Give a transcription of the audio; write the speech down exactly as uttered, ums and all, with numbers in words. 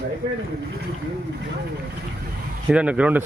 ఇదండి గ్రౌండ్.